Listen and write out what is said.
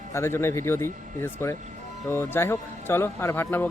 তাদের জন্য ভিডিও দিই বিশেষ করে। তো যাই হোক, চলো আর ভাটনাবো।